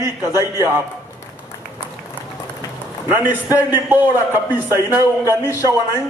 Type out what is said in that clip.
Zaidi ya hapo, na ni stendi bora kabisa inayounganisha wananchi.